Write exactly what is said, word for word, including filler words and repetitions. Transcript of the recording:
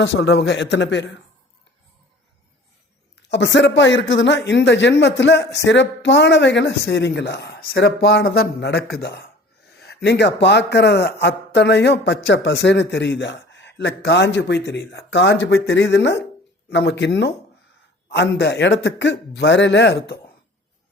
சொல்கிறவங்க எத்தனை பேர்? அப்போ சிறப்பாக இருக்குதுன்னா இந்த ஜென்மத்தில் சிறப்பானவைகளை செய்கிறீங்களா? சிறப்பானதாக நடக்குதா? நீங்கள் பார்க்குற அத்தனையும் பச்சை பசேன்னு தெரியுதா, இல்லை காஞ்சி போய் தெரியுதா? காஞ்சி போய் தெரியுதுன்னா நமக்கு இன்னும் அந்த இடத்துக்கு வரல அர்த்தம்.